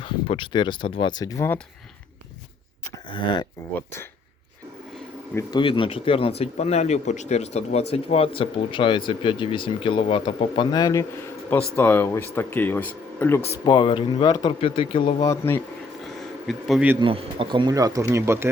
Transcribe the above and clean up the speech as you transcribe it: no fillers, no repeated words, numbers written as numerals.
По 420 Вт. Вот. Відповідно, 14 панелів по 420 Вт, це виходить 5,8 кВт по панелі. Поставив ось такий ось Lux Power інвертор 5 кВт. Відповідно, акумуляторні батареї.